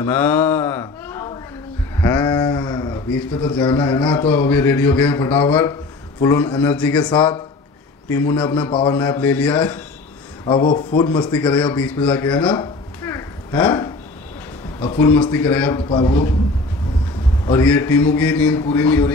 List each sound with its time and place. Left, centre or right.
0.0 s a man's voice: centre
2.0 s a sound: centre
3.7 s a man's voice: centre
10.4 s speech: centre
12.5 s a sound: centre
14.8 s a man's voice: centre
17.5 s a man's voice: centre